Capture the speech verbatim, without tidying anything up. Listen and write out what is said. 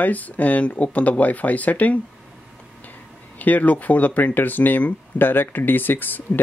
And open the Wi-Fi setting. Here look for the printer's name, Direct D six.